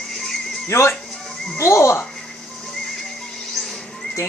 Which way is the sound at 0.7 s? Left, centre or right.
Left.